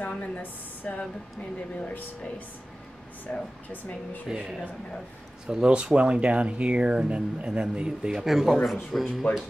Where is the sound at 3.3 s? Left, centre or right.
Left.